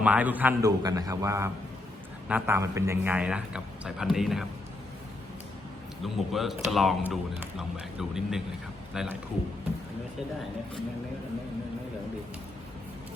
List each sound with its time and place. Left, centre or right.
0.0 s a man's voice: centre
6.0 s a man's voice: centre